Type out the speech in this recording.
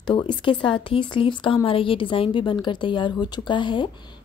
तो इसके साथ ही स्लीव्स का हमारा ये डिज़ाइन भी बनकर तैयार हो चुका है।